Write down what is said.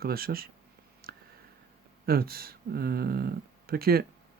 Arkadaşlar. Evet. Peki.